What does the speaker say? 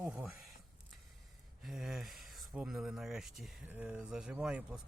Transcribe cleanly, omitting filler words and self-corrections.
Ого. Вспомнили нарешті. Зажимаємо.